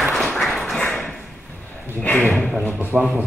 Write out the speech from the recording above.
Dziękuję paniom posłankom.